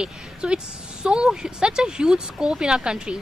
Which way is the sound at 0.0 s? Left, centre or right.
Right.